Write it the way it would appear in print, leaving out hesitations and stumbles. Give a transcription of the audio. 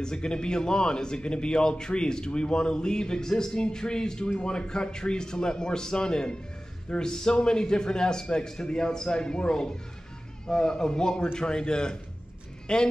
Is it going to be a lawn? Is it going to be all trees? Do we want to leave existing trees? Do we want to cut trees to let more sun in? There's so many different aspects to the outside world of what we're trying to end.